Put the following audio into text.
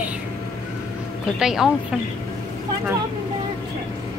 Because they awesome. SpongeBob and Patrick.